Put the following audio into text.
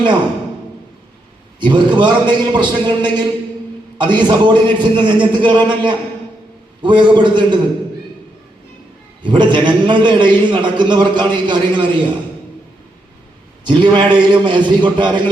ഇവർക്ക് വേറെന്തെങ്കിലും പ്രശ്നങ്ങളുണ്ടെങ്കിൽ അത് ഈ സബോർഡിനേറ്റ്സിന്റെ നെഞ്ഞത്ത് കയറാനല്ല ഉപയോഗപ്പെടുത്തേണ്ടത്. ഇവിടെ ജനങ്ങളുടെ ഇടയിൽ നടക്കുന്നവർക്കാണ് ഈ കാര്യങ്ങൾ അറിയുക. ചില്ലുമേടയിലും AC കൊട്ടാരങ്ങളിൽ.